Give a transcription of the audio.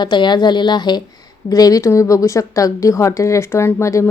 तयार झालेला आहे. ग्रेव्ही तुम्ही बघू शकता, अगदी हॉटेल रेस्टॉरंटमध्ये.